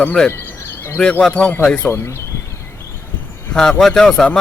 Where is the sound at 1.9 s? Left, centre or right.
Left.